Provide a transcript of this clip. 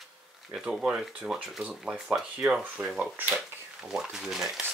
Yeah, don't worry too much if it doesn't lie flat here. I'll show you a little trick on what to do next.